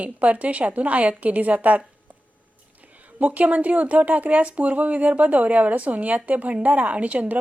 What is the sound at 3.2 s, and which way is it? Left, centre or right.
A woman's voice, right.